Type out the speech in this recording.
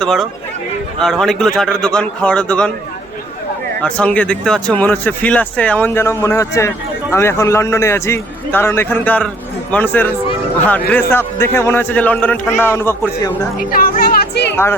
পারো। আর অনেকগুলো চাটের দোকান, খাবারের দোকান, আর সঙ্গে দেখতে পাচ্ছ মনে হচ্ছে ফিল আসছে এমন যেন মনে হচ্ছে আমি এখন লন্ডনে আছি, কারণ এখানকার মানুষের ড্রেস আপ দেখে মনে হচ্ছে যে লন্ডনে ঠান্ডা অনুভব করছি আমরা। আর।